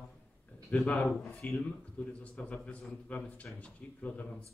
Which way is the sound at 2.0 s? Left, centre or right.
Left.